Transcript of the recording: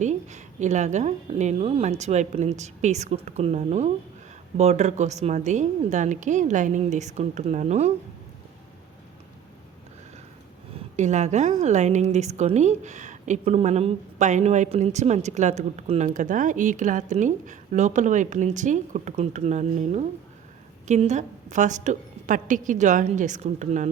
ఇలాగా నేను మంచి వైపు నుంచి పీస్ కుట్టుకున్నాను, బార్డర్ కోసం అది. దానికి లైనింగ్ తీసుకుంటున్నాను. ఇలాగా లైనింగ్ తీసుకొని ఇప్పుడు మనం పైన వైపు నుంచి మంచి క్లాత్ కుట్టుకున్నాం కదా, ఈ క్లాత్ని లోపల వైపు నుంచి కుట్టుకుంటున్నాను నేను. కింద ఫస్ట్ పట్టీకి జాయిన్ చేసుకుంటున్నాను.